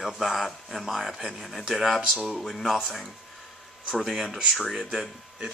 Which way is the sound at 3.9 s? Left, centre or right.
Centre.